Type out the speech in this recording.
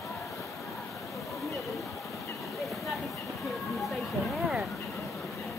That is the queue from the station. Yeah.